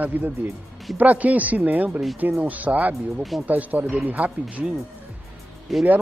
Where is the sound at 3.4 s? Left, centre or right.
Right.